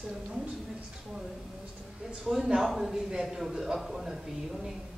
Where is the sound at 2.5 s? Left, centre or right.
Centre.